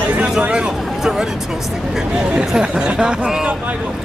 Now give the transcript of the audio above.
He's already toasting.